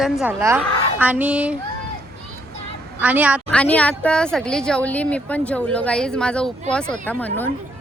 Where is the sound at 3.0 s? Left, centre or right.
Centre.